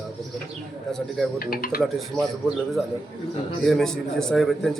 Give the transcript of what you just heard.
त्यासाठी काय होत नाही. तलाठ्याशी माझं बोलणं बी झालं. MSCB साहेब आहेत त्यांचे.